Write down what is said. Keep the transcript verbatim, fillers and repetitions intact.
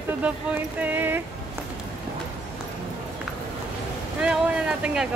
To the point eh. Ano una natin gagawin?